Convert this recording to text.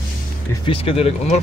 Il fischio delle...